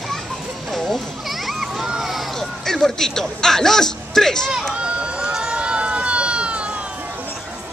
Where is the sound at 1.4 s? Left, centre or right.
Centre.